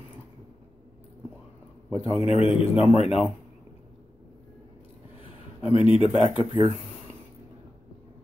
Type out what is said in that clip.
My tongue and everything is numb right now. I may need a backup here.